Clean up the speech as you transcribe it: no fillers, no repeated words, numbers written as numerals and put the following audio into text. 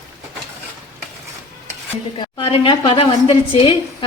பாருங்க, பதம் வந்துருச்சு.